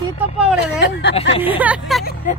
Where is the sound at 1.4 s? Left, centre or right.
Centre.